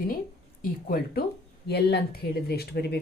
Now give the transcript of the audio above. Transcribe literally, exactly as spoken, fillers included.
Equal to L ಅಂತ ಹೇಳಿದ್ರೆ ಎಷ್ಟು ಬರಿಬೇಕು?